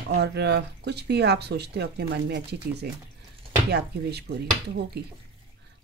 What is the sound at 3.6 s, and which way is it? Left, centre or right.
Speech, right.